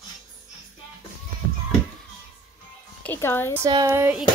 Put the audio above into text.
Okay guys, so you